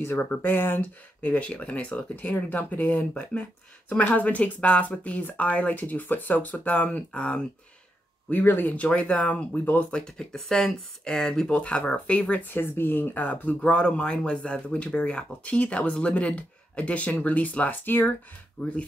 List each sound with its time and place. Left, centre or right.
0.1 s speech: left
8.3 s speech: left
18.6 s speech: centre